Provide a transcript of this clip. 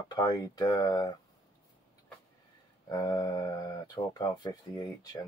I paid £12.50 each, and